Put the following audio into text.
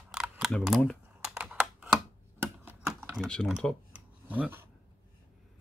But never mind. You can sit on top like that.